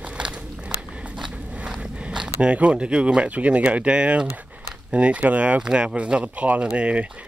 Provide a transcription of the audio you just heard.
Now, according to Google Maps, we're going to go down and it's going to open up at another pylon area.